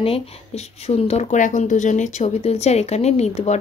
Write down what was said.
সুন্দর করে এখন দুজনের ছবি তুলছে। আর এখানে নিতবর।